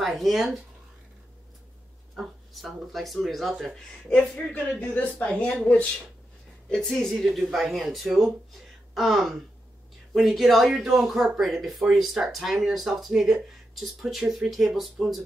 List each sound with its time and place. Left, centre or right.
0.0 s speech: centre
2.1 s speech: centre
4.4 s a woman's voice: centre
6.7 s speech: centre